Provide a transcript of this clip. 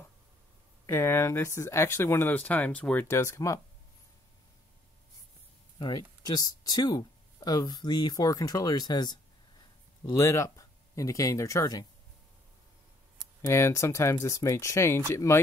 And this is actually one of those times where it does come up. Alright, just two of the four controllers has lit up, indicating they're charging. And sometimes this may change. It might